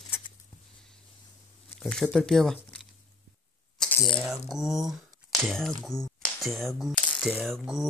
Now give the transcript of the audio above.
Kas čia per pieva? Tegu, tegu, tegu, tegu.